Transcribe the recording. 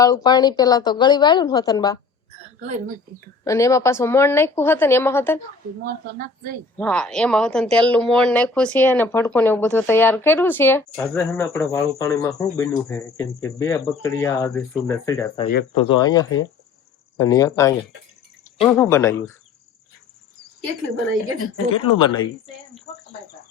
વાળું પાણી પેલા તો ગળી વાળ્યું ને હોતન બા, અને એમાં પાછું મોણ નાખ્યું હતું ને એમાં હતા. હા, એમાં હતા તેલનું મોણ નાખ્યું છે અને ભડકું ને એવું બધું તૈયાર કર્યું છે. આજે હે ને આપણે વાળું પાણીમાં શું બન્યું છે, કેમ કે બે બકડિયા આજે ચૂલે ચડ્યા હતા. એક તો જો અહીંયા છે અને એક અહીંયા. શું શું બનાવ્યું? કેટલું બનાવી? કેટલું બનાવ્યું?